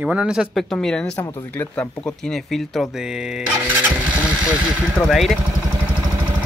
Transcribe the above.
Y bueno, en ese aspecto, miren, esta motocicleta tampoco tiene filtro de, ¿cómo les puedo decir? Filtro de aire.